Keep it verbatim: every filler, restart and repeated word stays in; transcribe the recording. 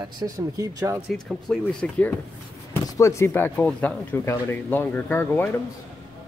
System to keep child seats completely secure. Split seat back folds down to accommodate longer cargo items.